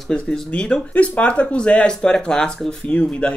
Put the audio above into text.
coisas que eles lidam. E o Spartacus é a história clássica do filme, da